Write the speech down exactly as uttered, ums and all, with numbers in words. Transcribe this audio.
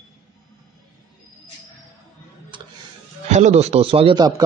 Hello दोस्तों, स्वागत है आपका।